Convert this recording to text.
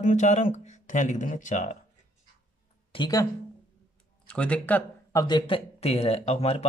में 4 अंक, तो यहाँ लिख देंगे 4। ठीक है, कोई दिक्कत? अब देखते हैं 13। अब हमारे पास।